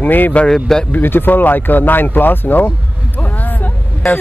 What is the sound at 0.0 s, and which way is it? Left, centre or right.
Speech, left.